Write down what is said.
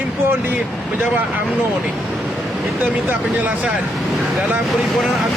Himpun di pejabat UMNO ni. Kita minta penjelasan dalam Perhimpunan.